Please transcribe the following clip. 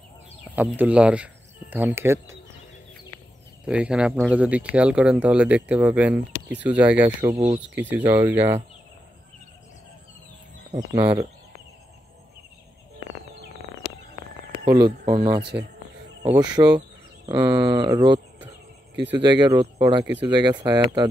আব্দুল্লাহর ধান ক্ষেত। তো এখানে আপনারা যদি খেয়াল করেন তাহলে দেখতে পাবেন কিছু জায়গায় সবুজ, কিছু জায়গা আপনার হলুদ বর্ণ আছে। অবশ্য রোদ, কিছু জায়গায় রোদ পড়া, কিছু জায়গায় ছায়া, তার।